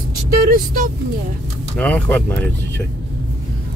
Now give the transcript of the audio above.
4 stopnie. No, chłodno jest dzisiaj.